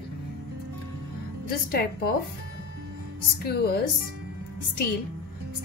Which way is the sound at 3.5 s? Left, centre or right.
Left.